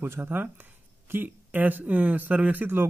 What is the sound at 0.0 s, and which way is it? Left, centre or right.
A man's voice, right.